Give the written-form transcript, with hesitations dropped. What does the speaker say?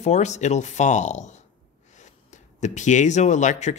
Force, it'll fall. The piezoelectric